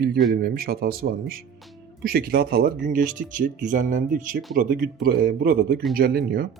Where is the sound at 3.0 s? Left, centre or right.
Centre.